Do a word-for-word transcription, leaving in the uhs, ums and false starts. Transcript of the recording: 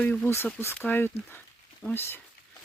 Вуса пускають. Ось.